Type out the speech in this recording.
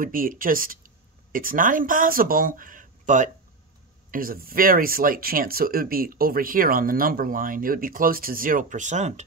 Would be just, it's not impossible, but there's a very slight chance. So it would be over here on the number line. It would be close to 0%.